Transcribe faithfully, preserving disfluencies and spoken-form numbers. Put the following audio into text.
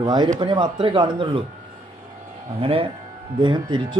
ഗുരുവായൂരപ്പനെ മാത്രമേ കാണുന്നുള്ളൂ. അങ്ങനെ ഇദ്ദേഹം തിരിച്ചു.